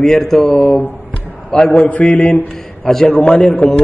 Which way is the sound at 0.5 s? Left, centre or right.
Left.